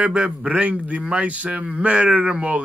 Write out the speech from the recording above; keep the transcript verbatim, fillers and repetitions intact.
רבי ברענגט די מעשה מערערע מאל.